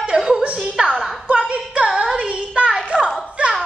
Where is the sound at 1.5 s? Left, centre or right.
Right.